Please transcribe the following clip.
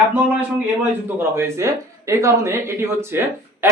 অ্যাবনর্মালের সঙ্গে এলওয়াই যুক্ত করা হয়েছে, এই কারণে এটি হচ্ছে।